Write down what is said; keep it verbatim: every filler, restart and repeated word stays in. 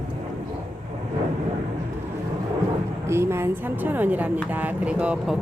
이만 삼천 원이랍니다. 그리고